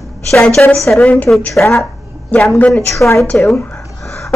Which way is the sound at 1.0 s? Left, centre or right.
Left.